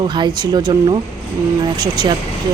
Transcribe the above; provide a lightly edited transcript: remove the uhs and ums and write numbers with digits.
High ছিল জন্য 176।